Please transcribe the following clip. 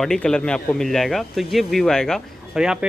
Body colour में आपको मिल जाएगा। तो ये व्यू आएगा। और यहाँ पे।